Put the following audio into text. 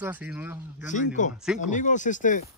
Así, no, ya no hay Cinco. Ni una. Cinco. Amigos,